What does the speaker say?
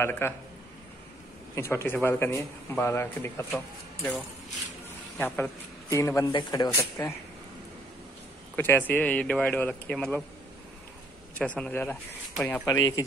बाहर का इतनी छोटी सी बालकनी है, बाहर आके दिखाता हूँ। देखो यहाँ पर 3 बंदे खड़े हो सकते हैं, कुछ ऐसी है, ये डिवाइड हो रखी है, मतलब कुछ ऐसा नज़ारा है। और यहाँ पर एक ही।